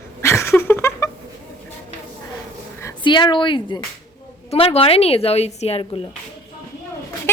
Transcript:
Chair ওই যে তোমার ঘরে নিয়ে যাও ওই চেয়ারগুলো।